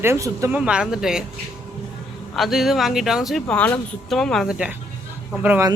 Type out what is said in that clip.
Time சுத்தமாக மறந்துட்டேன். அது இது வாங்கிட்டு வாங்க சொல்லி பாலம் சுத்தமாக மறந்துட்டேன். அப்புறம் வந்து.